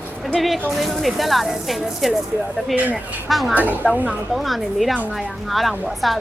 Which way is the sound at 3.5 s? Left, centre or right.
Right.